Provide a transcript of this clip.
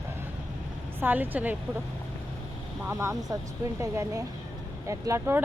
సాలించలే ఇప్పుడు. మా మామ చచ్చిపోయింటే కానీ ఎట్లాటోడు.